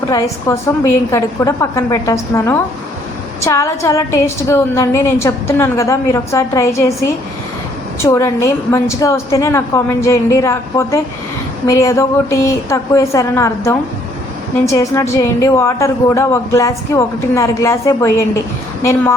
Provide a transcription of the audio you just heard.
Rice కోసం బియ్యం కడిగి కూడా పక్కన పెట్టేస్తున్నాను. చాలా చాలా టేస్ట్గా ఉందండి. నేను చెప్తున్నాను కదా, మీరు ఒకసారి ట్రై చేసి చూడండి. మంచిగా వస్తేనే నాకు కామెంట్ చేయండి, రాకపోతే మీరు ఏదో ఒకటి తక్కువ వేసారని అర్థం. నేను చేసినట్టు చేయండి. వాటర్ కూడా ఒక గ్లాస్కి 1.5 గ్లాసే పోయండి. నేను.